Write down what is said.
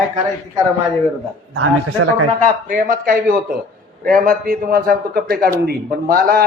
काय करायचं ते करा माझ्या विरोधात. असलं आम्ही कशाला करू नका. प्रेमात काही बी होतं. प्रेमात मी तुम्हाला सांगतो, कपडे काढून देईन, पण मला.